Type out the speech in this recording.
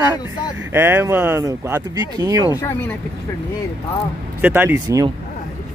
É, mano, quatro biquinhos. Charminho, né? Pinta de vermelho e tal. Detalhezinho.